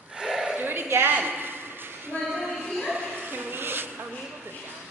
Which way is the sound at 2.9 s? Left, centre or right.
Right.